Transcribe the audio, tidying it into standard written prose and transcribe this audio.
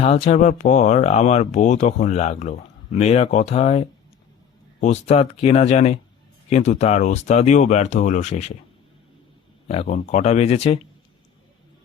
হাল ছাড়বার পর আমার বউ তখন লাগলো। মেয়েরা কথায় ওস্তাদ কে না জানে, কিন্তু তার ওস্তাদিও ব্যর্থ হলো শেষে। এখন কটা বেজেছে?